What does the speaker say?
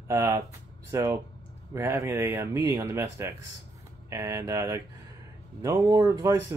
So we're having a meeting on the Messdecks, and like, no more devices